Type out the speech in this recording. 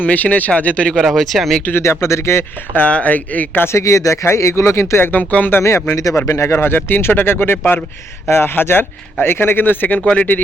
মেশিনের সাহায্যে তৈরি করা হয়েছে। আমি একটু যদি আপনাদেরকে কাছে গিয়ে দেখাই, এগুলো কিন্তু একদম কম দামে আপনি নিতে পারবেন, 11,300 টাকা করে পার হাজার। এখানে কিন্তু সেকেন্ড কোয়ালিটির।